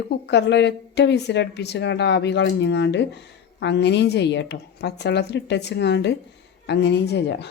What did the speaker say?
കുക്കറിൽ ഒരൊറ്റ വിസിലടുപ്പിച്ചങ്ങാണ്ട് ആവി കളഞ്ഞങ്ങാണ്ട് അങ്ങനെയും ചെയ്യാം കേട്ടോ. പച്ചവെള്ളത്തിൽ ഇട്ടച്ചങ്ങാണ്ട് അങ്ങനെയും ചെയ്യാം.